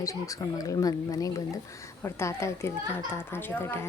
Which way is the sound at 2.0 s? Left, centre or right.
Left.